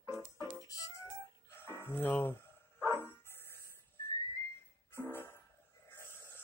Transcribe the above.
No.